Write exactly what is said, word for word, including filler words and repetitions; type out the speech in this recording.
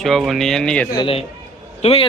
शिवाभोनी यांनी घेतलेलं आहे. तुम्ही.